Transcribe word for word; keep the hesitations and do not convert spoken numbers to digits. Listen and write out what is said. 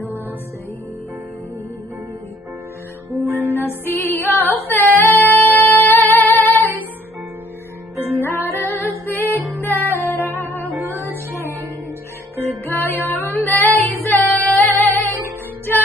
I'll say when I see your face, there's not a thing that I would change. 'Cause girl, you're amazing.